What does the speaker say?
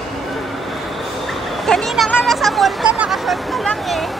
Kanina nga nasa mall ka, naka-short ka lang eh.